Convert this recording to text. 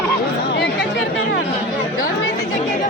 એક જ ફેર કરવાનો. ગમે તે જગ્યાએ.